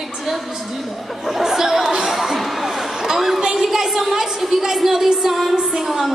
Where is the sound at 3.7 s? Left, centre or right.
Centre.